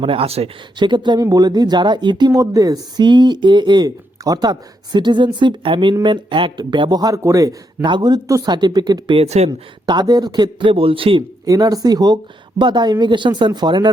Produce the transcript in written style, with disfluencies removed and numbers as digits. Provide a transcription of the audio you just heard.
মানে আসে। সেক্ষেত্রে আমি বলে দিই, যারা ইতিমধ্যে সিএএ অর্থাৎ citizenship amendment act ব্যবহার করে নাগরিকত্ব সার্টিফিকেট পেয়েছেন, তাদের ক্ষেত্রে বলছি, এনআরসি হোক বা the immigration and foreigner.